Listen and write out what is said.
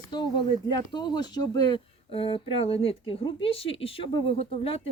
Використовували для того, щоб пряли нитки грубіші і щоб виготовляти.